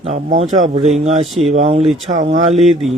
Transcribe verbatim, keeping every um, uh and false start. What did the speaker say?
နောက်ပေါင်းခြောက်ပရိငါရှေ့ပေါင်းလေးခြောက် ငါး လေးဒီ။